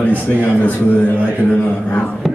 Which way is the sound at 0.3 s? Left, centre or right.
Left.